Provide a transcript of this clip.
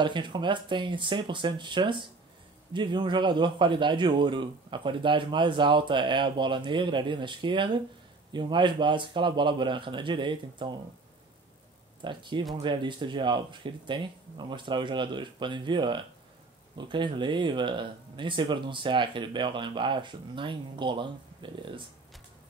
Que a gente começa tem 100% de chance de vir um jogador qualidade ouro. A qualidade mais alta é a bola negra ali na esquerda e o mais básico é aquela bola branca na direita. Então tá aqui, vamos ver a lista de álbuns que ele tem. Vou mostrar os jogadores que podem vir, ó. Lucas Leiva, nem sei pronunciar aquele belga lá embaixo, Nainggolan, beleza.